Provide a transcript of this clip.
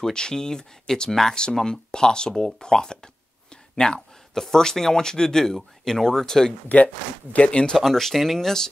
To achieve its maximum possible profit. Now, the first thing I want you to do in order to get into understanding this